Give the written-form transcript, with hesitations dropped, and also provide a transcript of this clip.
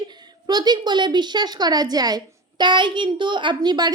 প্রতীক বলে বিশ্বাস করা যায়। তাই কিন্তু আপনি বাড়ি।